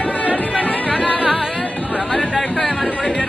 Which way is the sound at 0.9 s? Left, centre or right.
Left.